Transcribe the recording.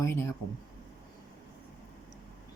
นะครับผม